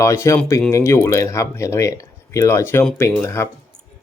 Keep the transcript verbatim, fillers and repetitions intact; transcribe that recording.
รอยเชื่อมปิงยังอยู่เลยนะครับ เห็นไหมพี่มีรอยเชื่อมปิงนะครับ